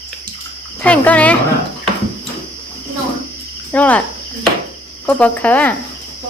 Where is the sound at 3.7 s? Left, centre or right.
Centre.